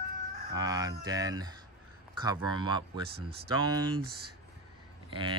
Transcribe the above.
Then cover them up with some stones. And